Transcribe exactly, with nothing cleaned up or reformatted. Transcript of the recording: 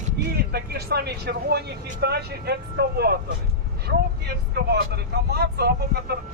І такі ж самі червоні Хітачі екскаватори. Жовті екскаватори Комацу або Катер.